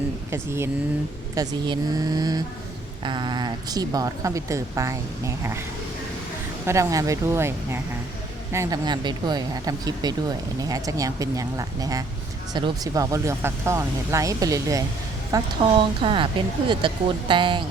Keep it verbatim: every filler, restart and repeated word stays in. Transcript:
ก็สิเห็นก็สิเห็น อ่าคีย์บอร์ดคอมพิวเตอร์ไปนะคะ ก็ทำงานไปด้วยนะคะ นั่งทำงานไปด้วยค่ะทำคลิปไปด้วยนะคะจักหยังเป็นหยังละนะคะสรุปสิบอกว่าเรื่องฟักทองนี่ไหลไปเรื่อยๆ ฟักทองค่ะ เป็นพืชตระกูลแตง